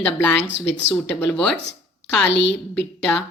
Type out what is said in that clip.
The blanks with suitable words. ಖಾಲಿ, ಬಿಟ್ಟ.